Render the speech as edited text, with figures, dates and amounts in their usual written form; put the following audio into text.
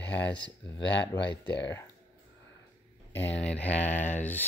It has that right there. And it has